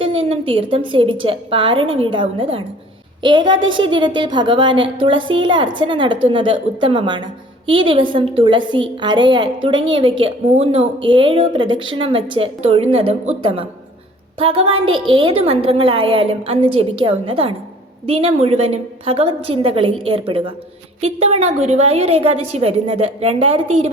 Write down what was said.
നിന്നും തീർത്ഥം സേവിച്ച് പാരണ വീടാവുന്നതാണ്. ഏകാദശി ദിനത്തിൽ ഭഗവാന് തുളസിയില അർച്ചന നടത്തുന്നത് ഉത്തമമാണ്. ഈ ദിവസം തുളസി, അരയാൽ തുടങ്ങിയവയ്ക്ക് 3ഓ 7ഓ പ്രദക്ഷിണം വച്ച് തൊഴുന്നതും ഉത്തമം. ഭഗവാന്റെ ഏതു മന്ത്രങ്ങളായാലും അന്ന് ജപിക്കാവുന്നതാണ്. ദിനം മുഴുവനും ഭഗവത് ചിന്തകളിൽ ഏർപ്പെടുക. ഇത്തവണ ഗുരുവായൂർ ഏകാദശി വരുന്നത് 2020.